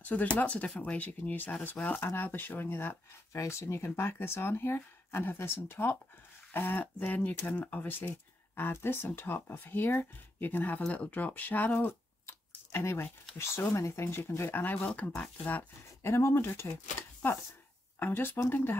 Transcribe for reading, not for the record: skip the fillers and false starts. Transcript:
So there's lots of different ways you can use that as well, and I'll be showing you that very soon. You can back this on here and have this on top. Then you can obviously add this on top of here. You can have a little drop shadow. Anyway, there's so many things you can do, and I will come back to that in a moment or two. But I'm just wanting to